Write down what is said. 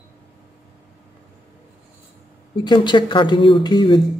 We can check continuity with